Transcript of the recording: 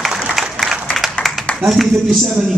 1957.